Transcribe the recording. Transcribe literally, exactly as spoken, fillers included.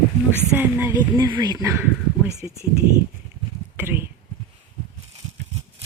Ну, все навіть не видно. Ось оці дві, три.